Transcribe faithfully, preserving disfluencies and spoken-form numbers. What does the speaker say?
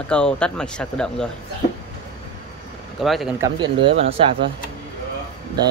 Câu tắt mạch sạc tự động rồi. Các bác chỉ cần cắm điện lưới và nó sạc thôi. Đây.